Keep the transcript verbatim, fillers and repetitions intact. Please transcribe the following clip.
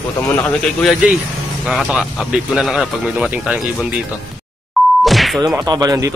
Punta muna kami kay Kuya Jay. Mga katoka, update ko na lang kayo pag may dumating tayong ibon dito. So yung mga katoka, bali nandito.